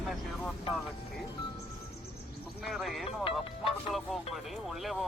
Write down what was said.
ಇರುವಂತ ವ್ಯಕ್ತಿ. ಸುಮ್ಮನೆ ಏನು ರಫ್ ಮಾಡ್ಕೊಳಕ್ ಹೋಗ್ಬೇಡಿ, ಒಳ್ಳೆ.